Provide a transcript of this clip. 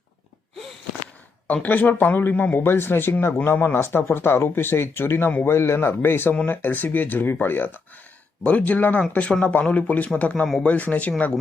Ankleshwar પાનોલીમાં mobile સ્નેચિંગના ગુનામાં નાસતા ફરતા આરોપી સહિત ચોરીના મોબાઈલ લેનાર બે ઇસમોને એલસીબીએ ઝડપી પાડ્યા હતા. ભરૂચ જિલ્લાના અંકલેશ્વરના પાનોલી પોલીસ મથકના મોબાઈલ સ્નેચિંગના ગુના.